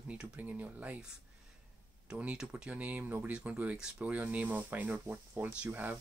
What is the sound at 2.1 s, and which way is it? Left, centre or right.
Speech, centre.